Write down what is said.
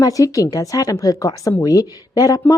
มาชิกกิ่งกาชาดอำเภอเกาะสมุย ได้รับมอบ